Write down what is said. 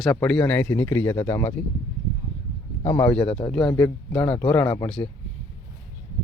પડી અને અહીંથી નીકળી જતા હતા, આમાંથી આમ આવી જતા હતા. જો અહીં બે દાણા ઢોરાણા પણ છે.